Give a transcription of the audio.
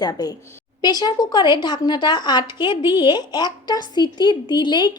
যাবে। প্রেশার কুকারে ঢাকনাটা আটকে দিয়ে একটা সিটি দিলেই।